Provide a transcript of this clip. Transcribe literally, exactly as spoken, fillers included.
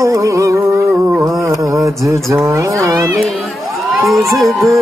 आज जाने की जिद।